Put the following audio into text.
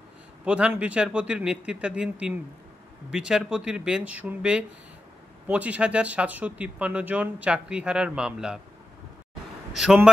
প্রধান বিচারপতির নেতৃত্বাধীন তিন বিচারপতির বেঞ্চ শুনবে 25,753 জন চাকরিহারার মামলা। সোমবার।